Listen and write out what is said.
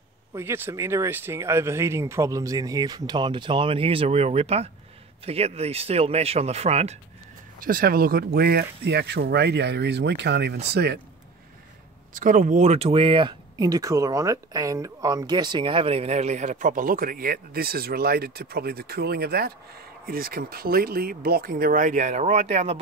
We get some interesting overheating problems in here from time to time, and here's a real ripper. Forget the steel mesh on the front. Just have a look at where the actual radiator is, and we can't even see it. It's got a water to air intercooler on it, and I'm guessing, I haven't even really had a proper look at it yet, this is related to probably the cooling of that. It is completely blocking the radiator right down the